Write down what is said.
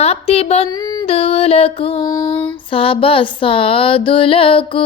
ఆప్తి బంధువులకు సభాసదులకు.